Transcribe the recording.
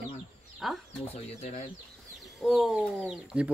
¿Ah? No usa billetera él. Oh.